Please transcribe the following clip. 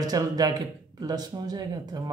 चल जाके प्लस में हो जाएगा तो।